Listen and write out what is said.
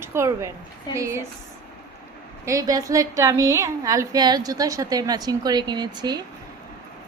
করবেন প্লিজ। এই ব্রেসলেটটা আমি আলফিয়ার জুতার সাথে ম্যাচিং করে কিনেছি।